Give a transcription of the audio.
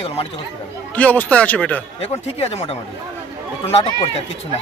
গেল মানিকচক হসপিটাল। কি অবস্থায় আছে মেয়েটা? এখন ঠিকই আছে মোটামুটি, একটু নাটক করছে আর কিছু না।